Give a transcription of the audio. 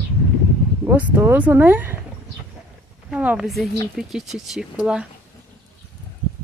Gostoso, né? Olha lá o bezerrinho piquititico lá.